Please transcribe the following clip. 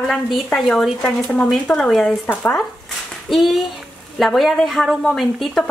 Blandita, yo ahorita en este momento la voy a destapar y la voy a dejar un momentito.